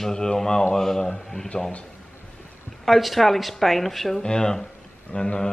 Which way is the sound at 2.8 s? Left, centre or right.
Centre.